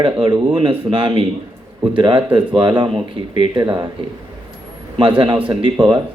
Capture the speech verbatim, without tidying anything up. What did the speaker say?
अडवून सुनामी उदरात ज्वालामुखी पेटला आहे. माझं नाव संदीप पवार.